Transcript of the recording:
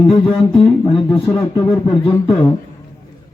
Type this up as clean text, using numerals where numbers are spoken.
Gandhi Jayanti মানে 2রা October পর্যন্ত।